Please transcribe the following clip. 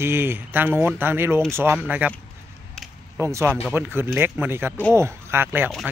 ทีทางโน้น ทางนี้โรงซ้อมนะครับ โรงซ้อมกับเพิ่นขึ้นเหล็กมื้อนี้ก็ โอ้ คักแล้วนะ